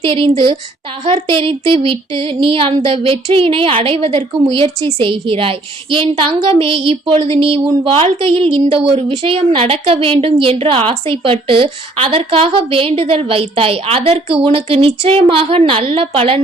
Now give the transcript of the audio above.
தெரிந்து தகர்த்தெறிந்து விட்டு நீ அந்த வெற்றியினை அடைவதற்கு முயற்சி செய்கிறாய். என் தங்கமே, இப்பொழுது நீ உன் வாழ்க்கையில் இந்த ஒரு விஷயம் நடக்க வேண்டும் என்று ஆசைப்பட்டு அதற்காக வேண்டுதல் வைத்தாய். அதற்கு உனக்கு நிச்சயமாக நல்ல பலன்.